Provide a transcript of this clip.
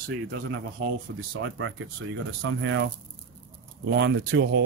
See, it doesn't have a hole for the side bracket, so you got to somehow line the two holes.